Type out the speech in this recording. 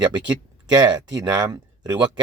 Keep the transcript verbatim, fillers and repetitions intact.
อย่าไปคิดแก้ที่น้ำหรือว่าแก้